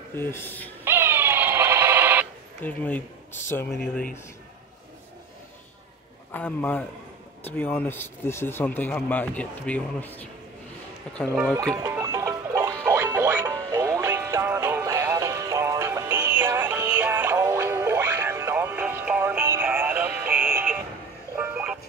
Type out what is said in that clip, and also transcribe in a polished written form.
This. They've made so many of these. I might, to be honest, this is something I might get, to be honest. I kind of like it. Old MacDonald had a farm, E-I-E-I-O. And on this farm he had a pig.